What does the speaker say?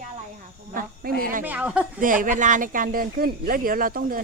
อะไรค่ะ ไม่มีอะไร ไม่เอา เหนื่อยเวลาในการเดินขึ้น แล้วเดี๋ยวเราต้องเดิน